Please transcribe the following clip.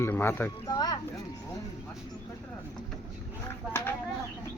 ಮಾತಾಡಿ.